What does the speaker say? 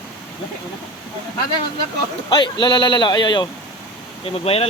Ate, mas nako. Ay, la la la la la, ayo ayo. Kay mag-viral.